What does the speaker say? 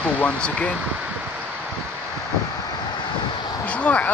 Once again. It's right.